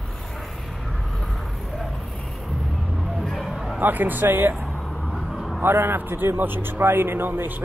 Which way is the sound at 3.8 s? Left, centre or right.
Right.